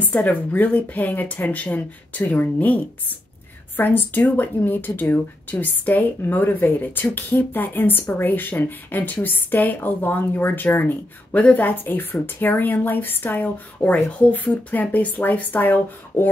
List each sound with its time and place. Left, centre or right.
0.0 s speech: left